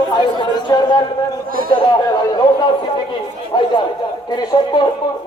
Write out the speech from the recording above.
আইএসএফের চেয়ারম্যান পীরজাদা নওশাদ সিদ্দিকী ভাইজান, তিনি সত্য।